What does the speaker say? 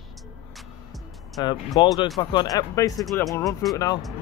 Ball joints back on. Basically, I'm going to run through it now.